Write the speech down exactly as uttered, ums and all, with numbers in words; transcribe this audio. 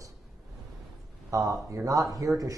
Uh, you're not here to